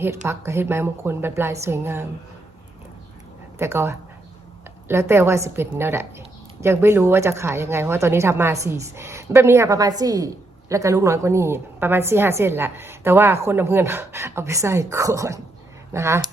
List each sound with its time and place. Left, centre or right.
0.0 s a woman's voice: centre
3.6 s a woman's voice: centre